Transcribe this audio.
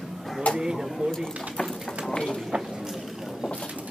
48 and 48.